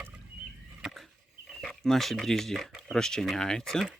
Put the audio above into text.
Так. Наші дріжджі розчиняються.